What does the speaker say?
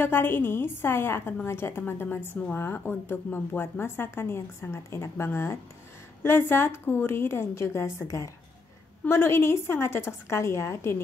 Kali ini saya akan mengajak teman-teman semua untuk membuat masakan yang sangat enak banget, lezat, gurih, dan juga segar. Menu ini sangat cocok sekali ya.